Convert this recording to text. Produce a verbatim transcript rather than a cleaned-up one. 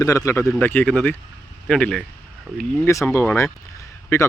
തരത്തിലാട്ടോ ഇത് ഉണ്ടാക്കിയേക്കുന്നത്. ഇത് കണ്ടില്ലേ, വലിയ സംഭവമാണേ. അപ്പോൾ ഈ.